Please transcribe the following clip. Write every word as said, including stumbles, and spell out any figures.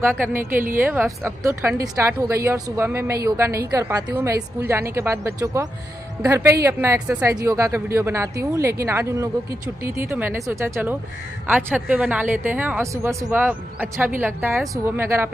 योगा करने के लिए। बस अब तो ठंड स्टार्ट हो गई है और सुबह में मैं योगा नहीं कर पाती हूँ। मैं स्कूल जाने के बाद बच्चों को घर पे ही अपना एक्सरसाइज योगा का वीडियो बनाती हूँ, लेकिन आज उन लोगों की छुट्टी थी तो मैंने सोचा चलो आज छत पे बना लेते हैं। और सुबह सुबह अच्छा भी लगता है, सुबह में अगर आप।